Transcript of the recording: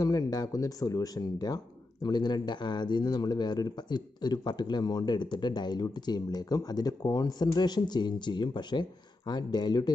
നമ്മൾ ഉണ്ടാക്കുന്ന ഒരു സൊല്യൂഷന്റെ നമ്മളിങ്ങനെ അതിൽ നിന്ന് നമ്മൾ വേറൊരു പർട്ടിക്കുലർ എമൗണ്ട് എടുത്തിട്ട് ഡൈല്യൂട്ട് ചെയ്യുമ്പോഴേക്കും അതിന്റെ കോൺസെൻട്രേഷൻ ചേഞ്ച് ചെയ്യും. പക്ഷേ ആ ഡൈല്യൂട്ട്.